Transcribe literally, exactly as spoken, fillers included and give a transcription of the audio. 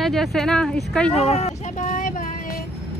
जैसे ना इसका ही हो। Bye bye.